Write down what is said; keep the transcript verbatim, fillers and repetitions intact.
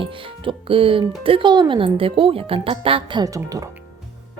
조금 뜨거우면 안 되고 약간 따뜻할 정도로.